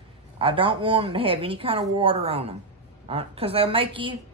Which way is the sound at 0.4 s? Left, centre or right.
Centre.